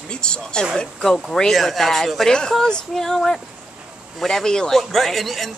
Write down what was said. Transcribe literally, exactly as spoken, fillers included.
Meat sauce, right? It would go great Yeah, with that. But it absolutely, yeah. goes, you know what? Whatever you like. Well, right, and, and.